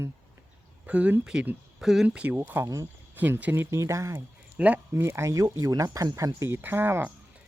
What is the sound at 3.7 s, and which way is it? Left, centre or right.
Speech, right.